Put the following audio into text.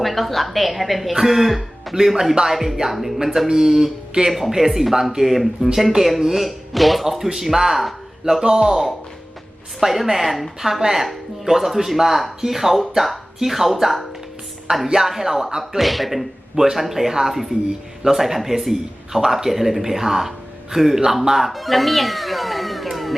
มันก็คืออัปเดตให้เป็นเพย์ คือลืมอธิบายไปอีกอย่างหนึ่ง มันจะมีเกมของ Play 4บางเกม อย่างเช่นเกมนี้ Ghost of Tsushima แล้วก็ Spider-Man ภาคแรก Ghost of Tsushima ที่เขาจะอนุญาตให้เราอัปเกรดไปเป็นเวอร์ชัน Play 5 ฟรีๆเราใส่แผ่น Play 4เขาก็อัปเกรดให้เลยเป็น Play 5 คือล้ำมาก แล้วมีอย่างเดียวไหมมีเกม